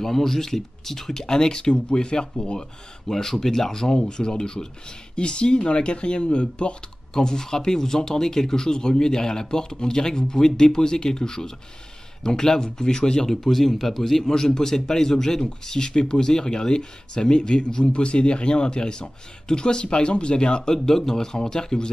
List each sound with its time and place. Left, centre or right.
0.0 s speech: centre
3.1 s speech: centre